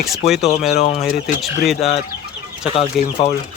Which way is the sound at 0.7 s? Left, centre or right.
Left.